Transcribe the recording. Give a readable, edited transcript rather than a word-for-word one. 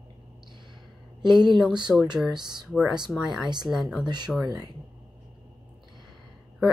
Layli Long soldiers were as my Iceland on the shoreline. Where